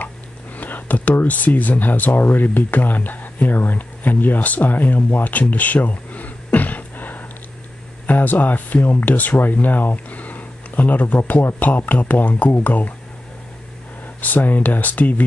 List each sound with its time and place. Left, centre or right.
0.6 s a sound: left
1.2 s speech: left
14.2 s speech: left